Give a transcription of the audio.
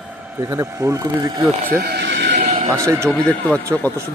তো এখানে ফুলকপি বিক্রি হচ্ছে, পাশেই জমি দেখতে পাচ্ছ কত সুন্দর।